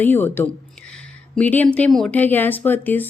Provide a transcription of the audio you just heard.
होतो. मीडियम ते मोठ्या गॅसवरती.